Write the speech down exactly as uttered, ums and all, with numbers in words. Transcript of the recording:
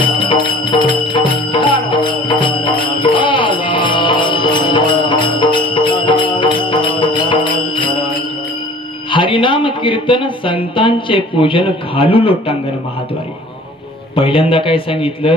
हरिनाम कीर्तन संतांचे पूजन घालू लोटांगण महाद्वारी. पहिल्यांदा काय सांगितलं?